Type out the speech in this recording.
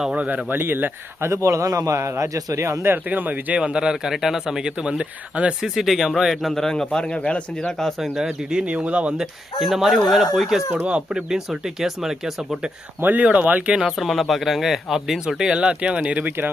ஆகணும், வேற வழி இல்லை. அது போல தான் நம்ம ராஜேஸ்வரி அந்த இடத்துக்கு நம்ம விஜய் வந்துடுறாரு. கரெக்டான சமயத்து வந்து அந்த சிசிடிவி கேமரா எட்டுன்னு வந்துடுறாங்க. பாருங்க, வேலை செஞ்சு தான் காசு இந்த திடீர்னு இவங்க தான் வந்து இந்த மாதிரி உன் மேலே பொய் கேஸ் போடுவோம் அப்படி இப்படின்னு சொல்லிட்டு கேஸ் மேலே கேஸை போட்டு மல்லியோட வாழ்க்கையை நாசனம் பண்ண பார்க்குறாங்க அப்படின்னு சொல்லிட்டு எல்லாத்தையும் அங்கே நிரூபிக்கிறாங்க.